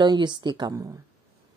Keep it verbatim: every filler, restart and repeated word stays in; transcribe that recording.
Long you stick am o.